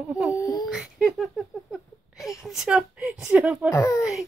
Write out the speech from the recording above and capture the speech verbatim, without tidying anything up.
Jump, jump.